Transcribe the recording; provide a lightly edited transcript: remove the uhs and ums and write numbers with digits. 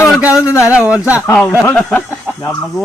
കൊടുക്കാതെ തരാം ഓൻസാ. നമുക്ക്.